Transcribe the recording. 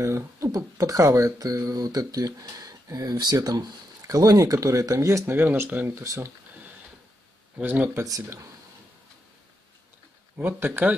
Ну, подхавает вот эти все там колонии, которые там есть. Наверное, что он это все возьмет под себя. Вот такая.